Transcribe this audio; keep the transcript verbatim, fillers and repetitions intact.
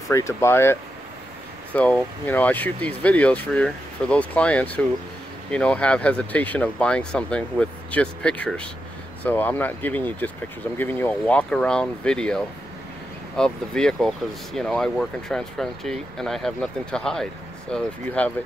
Afraid to buy it. So, you know, I shoot these videos for your, for those clients who, you know, have hesitation of buying something with just pictures. So I'm not giving you just pictures. I'm giving you a walk around video of the vehicle 'cause, you know, I work in transparency and I have nothing to hide. So if you have